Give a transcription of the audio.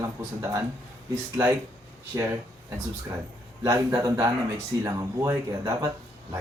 Lang po sa daan, please like, share, and subscribe. Laging tatandaan na maiksi lang ang buhay, kaya dapat